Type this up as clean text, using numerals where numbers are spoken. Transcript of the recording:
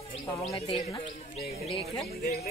गाँव में देखना, देखियो।